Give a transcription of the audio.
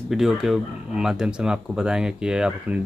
Video के माध्यम से हम आपको बताएंगे कि आप अपने।